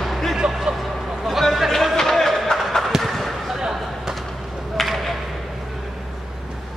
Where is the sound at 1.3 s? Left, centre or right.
Centre.